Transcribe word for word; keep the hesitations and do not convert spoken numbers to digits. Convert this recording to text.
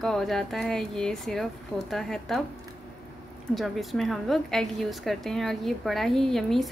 का हो जाता है। ये सिर्फ होता है तब जब इसमें हम लोग एग यूज़ करते हैं। और ये बड़ा ही यमी।